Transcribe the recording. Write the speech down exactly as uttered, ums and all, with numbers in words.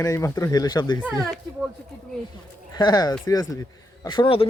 এই মাত্র হেলে সব দেখেছি। হ্যাঁ, কি বলছো কি তুমি এইসব? হ্যাঁ, সিরিয়াসলি। আর শোনো না তুমি।